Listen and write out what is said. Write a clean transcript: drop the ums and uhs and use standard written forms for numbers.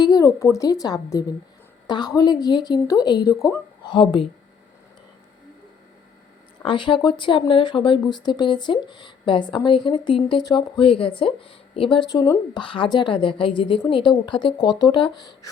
দিকের ওপর দিয়ে চাপ দেবেন, তাহলে গিয়ে কিন্তু এইরকম হবে। আশা করছি আপনারা সবাই বুঝতে পেরেছেন। ব্যাস, আমার এখানে 3টে চপ হয়ে গেছে। এবার চলুন ভাজাটা দেখাই। যে দেখুন এটা উঠাতে কতটা